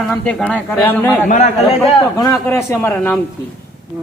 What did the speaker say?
નામથી ઘણા કરે છે. એમ નહીં, મારા કલેજા. નફરત તો ઘણા કરે છે અમારા નામથી.